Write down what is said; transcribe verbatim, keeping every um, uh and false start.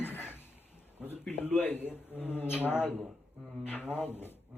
माझं पिल्लू आहे ग.